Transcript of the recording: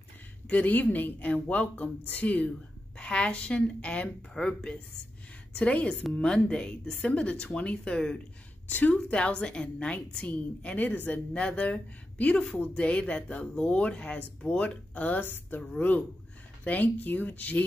Good evening and welcome to Passion and Purpose. Today is Monday, December the 23rd, 2019, and it is another beautiful day that the Lord has brought us through. Thank you, Jesus.